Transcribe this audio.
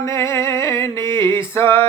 ને.